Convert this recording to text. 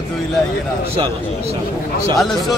Hadduu Ilaahay yiraahdo. Insha Allah, insha Allah, insha Allah. Alla soo.